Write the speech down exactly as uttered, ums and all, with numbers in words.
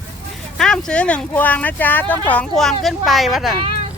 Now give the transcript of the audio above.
ห้ามซื้อหนึ่งพวงนะจ๊ะ ต้องสองพวงขึ้นไปวะน่ะ